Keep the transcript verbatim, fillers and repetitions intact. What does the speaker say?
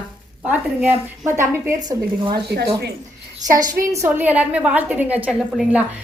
பார்த்துருங்க. உங்க தம்பி பேர் சொல்லிடுங்க, வாழ்த்திட்டோம். சஷ்வின் சொல்லி எல்லாருமே வாழ்த்திடுங்க செல்ல பிள்ளைங்களா.